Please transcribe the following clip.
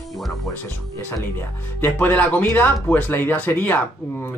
Y bueno, pues eso, esa es la idea. Después de la comida, pues la idea sería,